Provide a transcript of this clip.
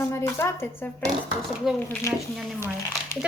Нарізати, це, в принципі, особливого значення немає. І